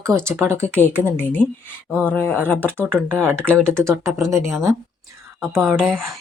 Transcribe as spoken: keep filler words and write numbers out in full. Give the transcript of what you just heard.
ഒക്കെ ഒച്ചപ്പാടൊക്കെ കേൾക്കുന്നുണ്ട്. ഇനി റബ്ബർ തോട്ടുണ്ട് അടുക്കള മുറ്റത്ത് തൊട്ടപ്പുറം തന്നെയാണ്. അപ്പോൾ അവിടെ.